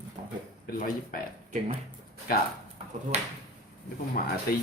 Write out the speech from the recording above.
26เป็น128เก่งไหมกะ ขอโทษ ไม่ก็หมาตี